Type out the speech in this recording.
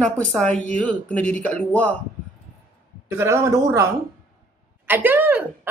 Kenapa saya kena diri kat luar? Dekat dalam ada orang. Ada.